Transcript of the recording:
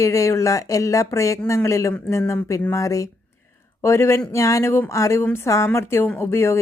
കീഴെയുള്ള എല്ലാ പ്രയത്നങ്ങളിലും നിന്നും പിന്മാറി. ഒരുവൻ ജ്ഞാനവും അറിവും സാമർഥ്യവും ഉപയോഗിച്ച്.